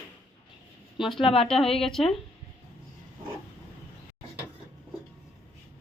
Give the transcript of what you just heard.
মশলা বাটা হয়ে গেছে।